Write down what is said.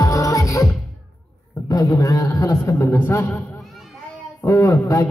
باقي مع خلاص كملنا صح؟ اوه باقي.